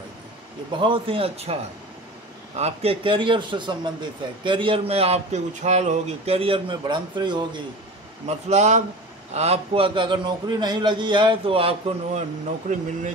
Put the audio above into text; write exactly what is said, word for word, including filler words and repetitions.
ये बहुत ही अच्छा है, आपके कैरियर से संबंधित है। कैरियर में आपके उछाल होगी, कैरियर में बढ़ोतरी होगी। मतलब आपको अगर नौकरी नहीं लगी है तो आपको नौकरी मिलने।